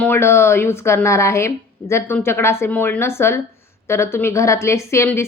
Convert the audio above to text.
Mould use करणार आहे. जर तुमच्याकडे असे मोल्ड नसल तर तुम्ही घरातले सेम.